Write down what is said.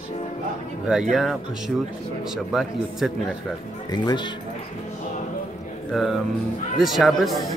והיה פשוט שבת יוצאת מן הכלל. English? This Shabbos.